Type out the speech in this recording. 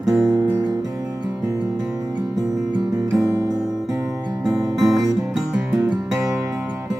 (no speech)